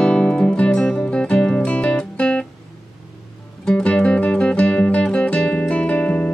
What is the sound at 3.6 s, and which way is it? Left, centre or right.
Music, left.